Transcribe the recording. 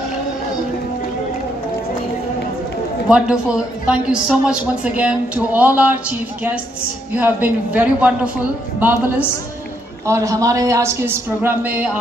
Wonderful. Thank you so much once again to all our chief guests. You have been very wonderful, marvelous. और हमारे आज के इस programme में।